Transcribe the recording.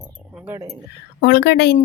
ಒಳಗಡೆಯಿಂದ. ಒಳಗಡೆಯಿಂದ.